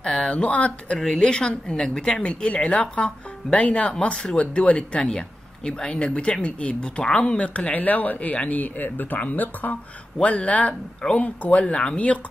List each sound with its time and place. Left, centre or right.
0.0 s speech: centre
0.9 s speech: centre